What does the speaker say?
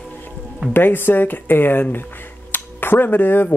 Basic and primitive.